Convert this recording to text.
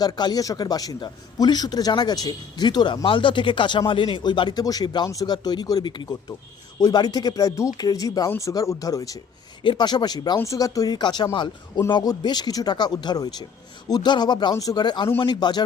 কালিয়াচকের বাসিন্দা। পুলিশ সূত্রে জানা গেছে, ধৃতরা মালদা থেকে কাঁচামাল এনে ওই বাড়িতে বসে ব্রাউন সুগার তৈরি করে বিক্রি করত। ওই বাড়ি থেকে প্রায় 2 KG brown sugar উদ্ধার হয়েছে। এর পাশাপাশি ব্রাউন সুগার তৈরির কাঁচা মাল ও নগদ বেশ কিছু টাকা উদ্ধার হয়েছে। উদ্ধার হওয়া ব্রাউন সুগারের আনুমানিক বাজার।